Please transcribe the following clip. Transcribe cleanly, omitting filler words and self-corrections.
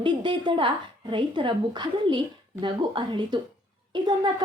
ಕಂಡಿದ್ದೇ ತಡ ರೈತರ ಮುಖದಲ್ಲಿ ನಗು ಅರಳಿತು. ಇದನ್ನ.